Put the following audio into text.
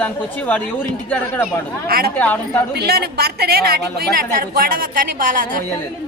దానికి వచ్చి వాడు ఎవరింటికాడ కూడా వాడు అంటే ఆడుంటాడు. పిల్లోనికి బర్త్డే నాటికి పోయినాడు సార్, గొడవ కానీ బాలాదు. పోయలేదు.